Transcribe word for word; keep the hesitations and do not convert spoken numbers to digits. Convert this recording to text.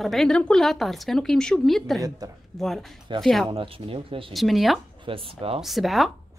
أربعين درهم كلها طارت، كانوا كيمشيو ب مية درهم. مية درهم. voilà. فيها فيها ثمانية وثلاثين. ثمانية. فيها سبعة. سبعة.